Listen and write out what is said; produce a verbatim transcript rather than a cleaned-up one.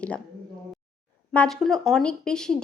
দিলাম। মাছগুলো অনেক বেশি।